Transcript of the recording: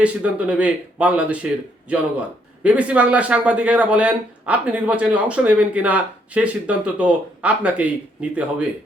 এই সিদ্ধান্ত নেবে বাংলাদেশের জনগণ। বিবিসি বাংলার সাংবাদিকেরা বলেন, আপনি নির্বাচনে অংশ নেবেন কিনা সেই সিদ্ধান্ত তো আপনাকেই নিতে হবে।